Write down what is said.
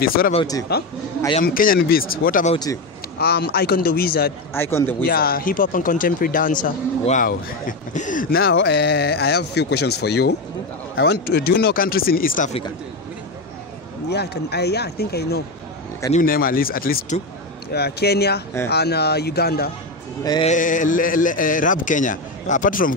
Beast. What about you? Huh? I am Kenyan Beast. What about you? Icon the Wizard. Icon the Wizard. Yeah, hip hop and contemporary dancer. Wow. Now, I have a few questions for you. Do you know countries in East Africa? Yeah, I can. Yeah, I think I know. Can you name at least two? Kenya and Uganda. Rap Kenya. Apart from